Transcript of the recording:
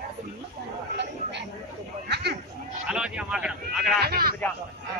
હાલો, હજી આમ આગળ આગળ આગળ બધા.